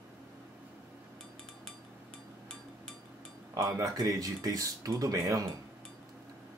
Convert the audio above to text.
Ah, não acredito, é isso tudo mesmo.